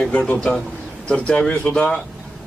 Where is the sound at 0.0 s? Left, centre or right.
Centre.